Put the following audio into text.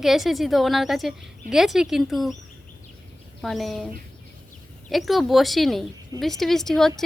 এসেছি তো ওনার কাছে গেছি, কিন্তু মানে একটুও বসিনি, বৃষ্টি বৃষ্টি হচ্ছে।